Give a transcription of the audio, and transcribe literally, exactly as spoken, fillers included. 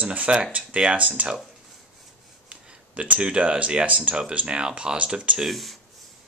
Affect the asymptote. The two does. The asymptote is now positive two.